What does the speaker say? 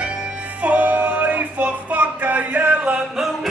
Foi fofoca e ela não.